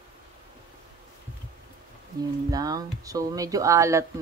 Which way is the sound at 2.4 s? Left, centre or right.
Centre.